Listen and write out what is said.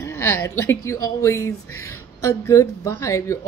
mad. Like, you always a good vibe. You're